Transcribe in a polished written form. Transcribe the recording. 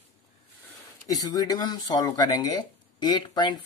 इस वीडियो में हम सॉल्व करेंगे 8.4।